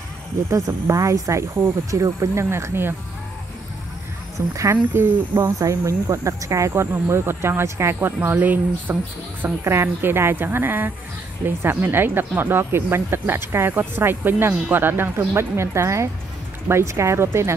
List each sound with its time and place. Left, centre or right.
0.5 s speech: right
4.4 s speech: right
5.6 s speech: right
6.7 s speech: right